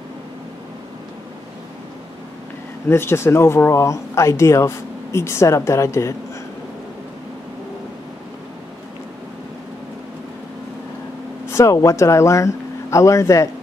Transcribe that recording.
And this is just an overall idea of each setup that I did. So what did I learn? I learned that